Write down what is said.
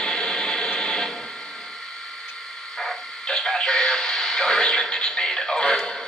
Dispatcher here. Go to restricted speed. Over.